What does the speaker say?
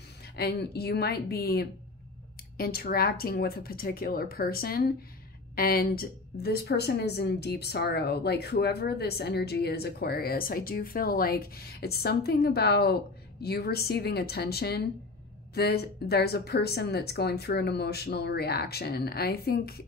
And you might be interacting with a particular person, and this person is in deep sorrow. Like whoever this energy is, Aquarius, I do feel like it's something about you receiving attention. There's a person that's going through an emotional reaction. I think